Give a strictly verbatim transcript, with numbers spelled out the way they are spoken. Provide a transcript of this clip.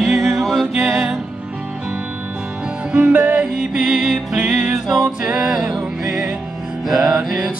You again. Baby, please don't tell me that it's.